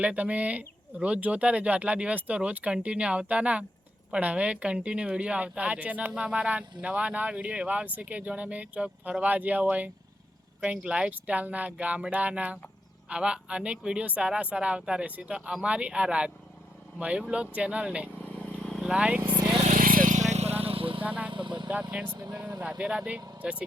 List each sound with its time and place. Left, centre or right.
0.0 s a woman's voice: right
15.4 s a man's voice: centre
15.6 s a man's voice: centre
18.2 s vehicle: centre
18.8 s a man's voice: centre
21.0 s vehicle: right
22.3 s speech: right
22.8 s a woman's voice: centre